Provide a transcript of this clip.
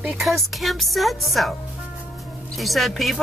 Because Kim said so. She said people